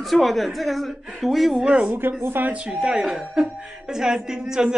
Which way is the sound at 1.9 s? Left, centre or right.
Right.